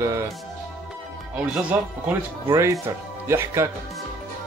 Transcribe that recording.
أو الجزر، we call it grater، يا حكاكه.